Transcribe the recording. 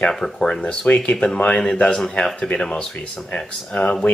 Capricorn this week. Keep in mind, it doesn't have to be the most recent ex. We